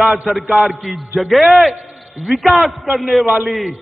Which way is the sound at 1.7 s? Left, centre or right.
Right.